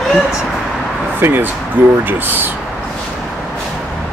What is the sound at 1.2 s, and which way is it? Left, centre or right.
Speech, right.